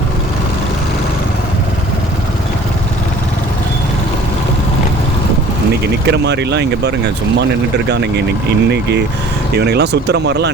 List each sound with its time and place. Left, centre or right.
6.1 s speech: right
8.7 s speech: right